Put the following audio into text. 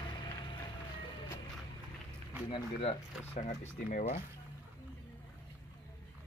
Dengan gerak sangat istimewa.